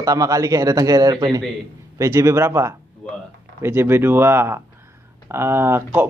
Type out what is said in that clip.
Pertama kali kayak datang ke LRP nih. PJB berapa? 2. PJB 2. Kok